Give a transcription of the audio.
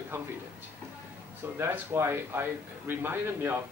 Confident. So that's why I reminded me of.